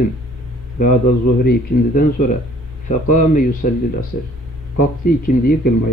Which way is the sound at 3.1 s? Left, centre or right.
Left.